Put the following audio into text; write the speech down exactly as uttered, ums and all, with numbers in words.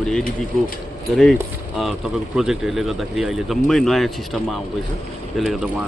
एडिबीको धेरै तपाईँको प्रोजेक्टहरूले गर्दाखेरि अहिले जम्मै नयाँ सिस्टममा आउँदैछ। त्यसले गर्दा उहाँ।